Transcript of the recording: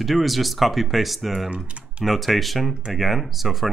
To do is just copy paste the notation again. So for